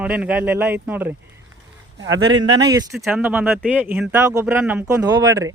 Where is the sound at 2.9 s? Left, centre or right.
Centre.